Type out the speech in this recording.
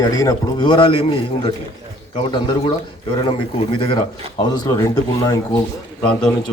అడిగినప్పుడు వివరాలు ఏమీ ఉండట్లేదు. కాబట్టి అందరూ కూడా ఎవరైనా మీకు మీ దగ్గర హౌసెస్లో రెంట్కున్నా ఇంకో ప్రాంతం నుంచి.